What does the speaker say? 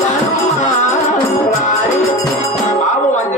బాబు.